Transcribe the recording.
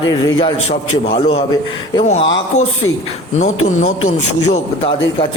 Result সবচেয়ে ভালো হবে এবং আকস্মিক নতুন নতুন সুযোগ তাদের কাছে।